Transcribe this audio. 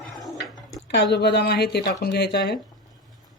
काजू बदाम आहे ते टाकून घ्यायचं आहे.